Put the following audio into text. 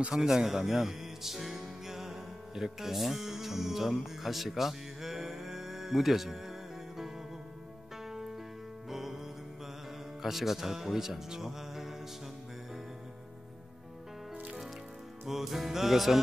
성장해 가면 이렇게 점점 가시가 무뎌집니다. 가시가 잘 보이지 않죠? 이것은